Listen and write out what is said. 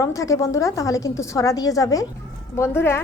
থাকে বন্ধুরা তাহলে কিন্তু ছড়া দিয়ে যাবে। বন্ধুরা,